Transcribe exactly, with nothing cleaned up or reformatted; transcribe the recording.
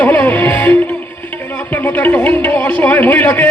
হলো? কেন আপনার মতো একটা অন্ধ অসহায় মহিলাকে?